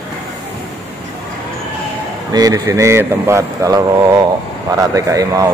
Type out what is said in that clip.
Ini di sini tempat kalau para TKI mau